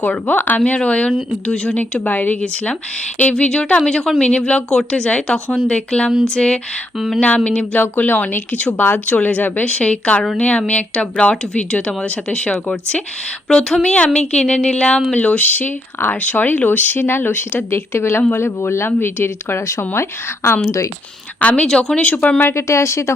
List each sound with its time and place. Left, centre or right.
0.3 s speech: left
0.6 s speech: left
2.0 s speech: left
3.2 s speech: left
7.8 s speech: left
9.7 s speech: left
15.1 s speech: left
18.9 s speech: left
20.4 s speech: left
21.4 s speech: left